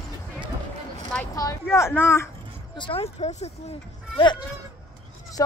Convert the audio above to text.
It's nighttime. Yeah, nah. The sky is perfectly lit.